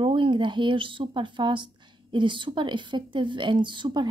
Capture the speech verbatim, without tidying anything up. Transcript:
Growing the hair super fast. It is super effective and super.